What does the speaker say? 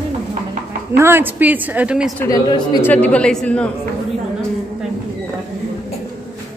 নহয়, স্পীচ তুমি ষ্টুডেণ্টৰ স্পীচত দিব লাগিছিল ন।